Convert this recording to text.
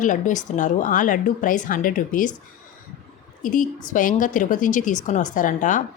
లడ్డు ఇస్తున్నారు. ఆ laddu price 100 rupees. ఇది స్వయంగా తిరుపతి నుంచి తీసుకొని వస్తారంట.